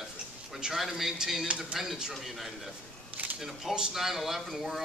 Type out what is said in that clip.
Effort, or trying to maintain independence from United Effort. In a post-9/11 world,